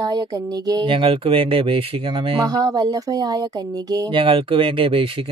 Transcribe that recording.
കന്യകേ, ഞങ്ങൾക്ക് വേണ്ടി അപേക്ഷിക്കണമേ. മഹാവല്ലഭയായ കന്യകേ, ഞങ്ങൾക്ക് വേണ്ടി അപേക്ഷിക്കണമേ.